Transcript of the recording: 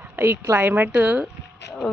ఈ క్లైమేట్.